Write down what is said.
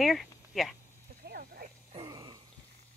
Here? Yeah.